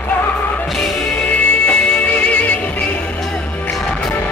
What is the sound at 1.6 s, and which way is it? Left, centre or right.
Music, left.